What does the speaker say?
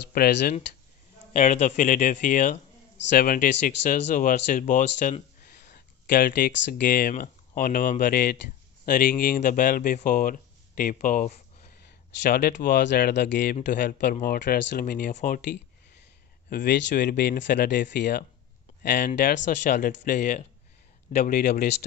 Present at the Philadelphia 76ers versus Boston Celtics game on November 8, ringing the bell before tip-off. Charlotte was at the game to help promote WrestleMania 40, which will be in Philadelphia, and that's a Charlotte Flair, WWE.